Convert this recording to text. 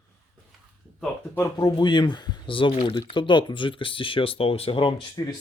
Так, тепер пробуємо заводити. Та да, тут жидкості ще осталося грам 400.